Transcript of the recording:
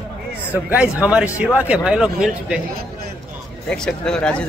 So guys हमारे सिरवा के भाई लोग मिल चुके हैं, देख सकते हो राजेश।